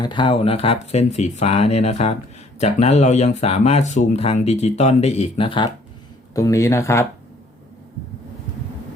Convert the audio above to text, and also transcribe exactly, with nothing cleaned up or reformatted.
เท่านะครับ เส้นสีฟ้าเนี่ยนะครับ จากนั้นเรายังสามารถซูมทางดิจิตอลได้อีกนะครับ ตรงนี้นะครับ